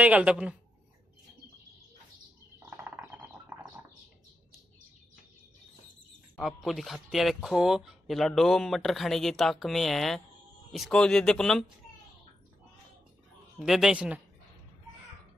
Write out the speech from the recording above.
गलत अपना। आपको दिखाते हैं, देखो ये लाडो मटर खाने की ताक में है। इसको दे दे पूनम, दे दे इसने।